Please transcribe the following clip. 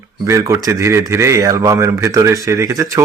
বের করছে ধীরে ধীরে। এই অ্যালবামের ভেতরে সে রেখেছে।